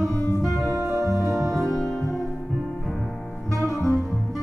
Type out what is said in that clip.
(no speech)